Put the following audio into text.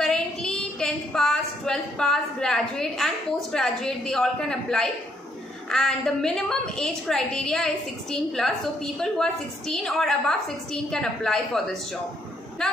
Currently 10th pass, 12th pass, graduate and postgraduate, they all can apply. And the minimum age criteria is 16 plus. So people who are 16 or above 16 can apply for this job. Now